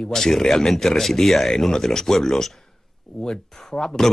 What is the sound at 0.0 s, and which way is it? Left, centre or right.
Speech, centre.